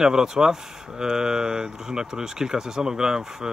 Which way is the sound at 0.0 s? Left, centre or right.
Centre.